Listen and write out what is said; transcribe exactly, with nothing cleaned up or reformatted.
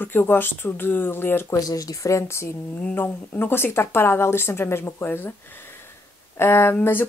Porque eu gosto de ler coisas diferentes e não, não consigo estar parada a ler sempre a mesma coisa. Uh, mas eu